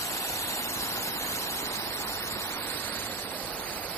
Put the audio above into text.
(no speech)